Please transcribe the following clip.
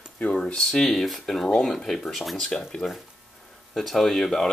You will receive enrollment papers on the scapular that tell you about